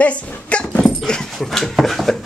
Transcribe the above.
Let's go.